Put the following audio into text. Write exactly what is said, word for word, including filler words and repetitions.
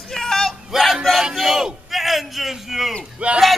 Brand, brand new. The engine's new. Brand.